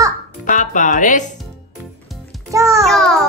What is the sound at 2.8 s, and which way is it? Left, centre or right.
Speech, centre.